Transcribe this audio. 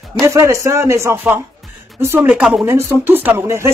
Mes frères et sœurs, mes enfants, nous sommes les Camerounais, nous sommes tous Camerounais.